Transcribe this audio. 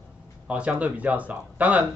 好，相对比较少。当然。